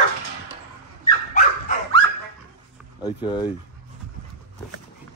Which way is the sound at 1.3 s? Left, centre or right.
Left.